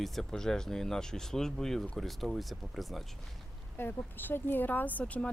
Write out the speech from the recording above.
Пожежною нашою службою використовується по призначенню. Poprzedni raz otrzymaliśmy.